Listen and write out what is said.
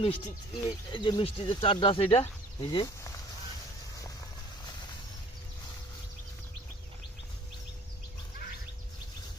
মিষ্টি, এই যে মিষ্টি যে চারটা আছে এটা, এই যে।